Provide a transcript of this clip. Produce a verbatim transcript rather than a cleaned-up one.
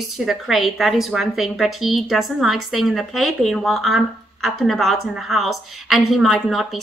To the crate, that is one thing, but he doesn't like staying in the playpen while I'm up and about in the house, and he might not be.